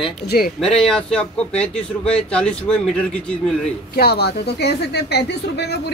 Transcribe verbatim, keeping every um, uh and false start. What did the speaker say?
जी। मेरे यहाँ से आपको पैंतीस रुपए चालीस रुपए मीटर की चीज मिल रही है। क्या बात है, तो कह सकते हैं पैंतीस रुपए में पूरी।